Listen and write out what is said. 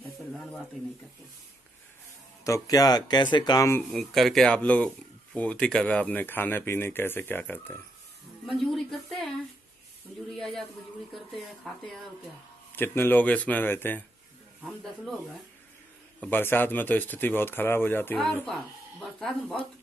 प्रधान बात ही नहीं करते। तो क्या कैसे काम करके आप लोग पूर्ति कर रहे हैं अपने खाने पीने, कैसे क्या करते हैं? मजदूरी करते हैं, मजदूरी आ जाए तो मजदूरी करते हैं, खाते हैं और क्या। कितने लोग इसमें रहते हैं? हम 10 लोग हैं। बरसात में तो स्थिति बहुत खराब हो जाती है। और का बरसात में बहुत।